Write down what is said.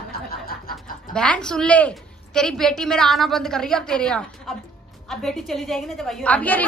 बहन सुन ले, तेरी बेटी मेरा आना बंद कर रही है अब तेरे यहाँ। अब बेटी चली जाएगी ना जब आइयो। अब ये।